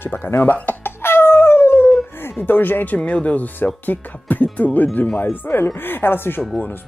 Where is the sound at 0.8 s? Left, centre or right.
Left.